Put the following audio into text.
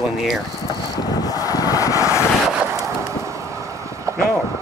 In the air. No.